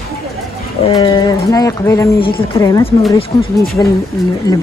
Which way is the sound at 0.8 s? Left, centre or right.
Centre.